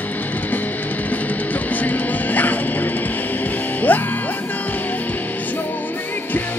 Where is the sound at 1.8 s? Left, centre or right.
Left.